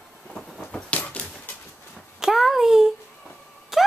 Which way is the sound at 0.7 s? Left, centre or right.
Left.